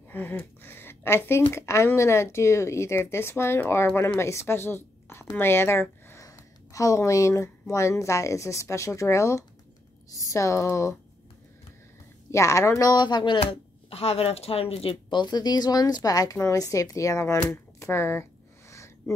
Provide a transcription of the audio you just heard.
I think I'm gonna do either this one or one of my other Halloween ones that is a special drill. So yeah, I don't know if I'm gonna have enough time to do both of these ones, but I can always save the other one for